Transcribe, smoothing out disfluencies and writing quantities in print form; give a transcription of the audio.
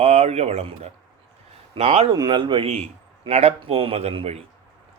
வாழ்க வளமுடன். நாளும் நல்வழி, நடப்போம் அதன் வழி.